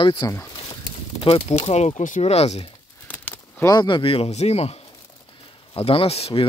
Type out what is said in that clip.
Rukavicama. To je puhalo ko si vrazi. Hladno je bilo, zima. A danas u